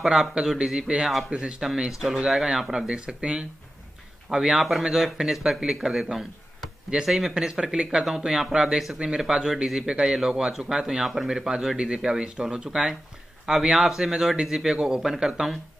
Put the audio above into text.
पर आपका जो डीजीपे है आपके सिस्टम में इंस्टॉल हो जाएगा। यहाँ पर आप देख सकते हैं। अब यहाँ पर मैं जो है फिनिश पर क्लिक कर देता हूँ। जैसे ही मैं फिनिश पर क्लिक करता हूँ तो यहाँ पर आप देख सकते हैं मेरे पास जो है डीजीपे का ये लोगो आ चुका है। तो यहाँ पर मेरे पास जो है डीजीपे अब इंस्टॉल हो चुका है। अब यहाँ से मैं जो है डीजीपे को ओपन करता हूँ।